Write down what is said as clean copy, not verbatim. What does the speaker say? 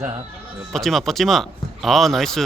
뻗지마, 뻗지마. 아, 나이스.